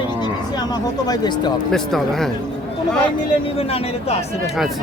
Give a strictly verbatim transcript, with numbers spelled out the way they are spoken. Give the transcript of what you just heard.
আমার হতো ভাই বেচতে হবে। বেচতে হবে, হ্যাঁ। কোনো ভাই নিলে নিবে, না নিলে তো আসছে। আচ্ছা।